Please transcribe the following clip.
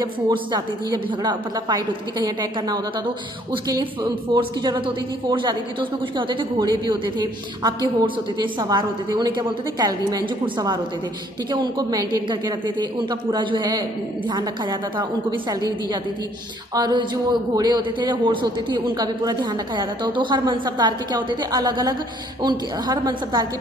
जब फोर्स जाती थी, जब झगड़ा मतलब फाइट होती थी, कहीं अटैक करना होता था तो उसके लिए फोर्स की जरूरत होती थी, फोर्स जाती थी तो उसमें कुछ क्या होते थे, घोड़े भी होते थे, आपके हॉर्स होते थे, सवार होते थे, उन्हें क्या बोलते थे, कैलरी मैन, जो घुड़सवार होते थे, ठीक है। उनको मेंटेन करके रखते थे, उनका पूरा जो है ध्यान रखा जाता था, उनको भी सैलरी दी जाती थी। और जो घोड़े होते थे या हॉर्स होते थे उनका भी पूरा ध्यान रखा जाता था। तो हर मनसबदार के क्या होते थे, अलग अलग उनके हर मनसबदार के।